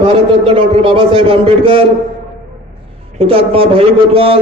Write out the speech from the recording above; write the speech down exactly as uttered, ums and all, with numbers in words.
Bharat Ratna doctor Babasaheb Ambedkar, हुतात्मा भाई कोतवाल.